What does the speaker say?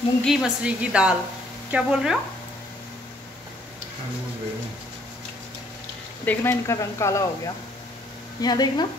मूंगी मसूरी की दाल। क्या बोल रहे हो? देखना इनका रंग काला हो गया, यहाँ देखना।